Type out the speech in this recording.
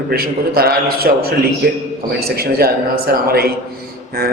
preparation করছো, তারা নিশ্চয়ই অবশ্যই লিখবে কমেন্ট সেকশনে যে না স্যার, আমার এই